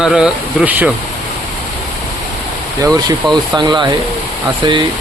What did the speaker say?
दृश्य. यावर्षी पाऊस चांगला आहे असंही.